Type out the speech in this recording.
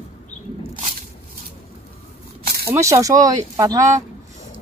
我们小时候把它。